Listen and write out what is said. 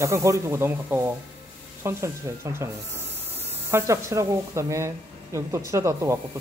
약간 거리 두고 너무 가까워. 천천히 칠해, 천천히. 살짝 칠하고, 그 다음에 여기 또 칠하다가 또 왔고 또.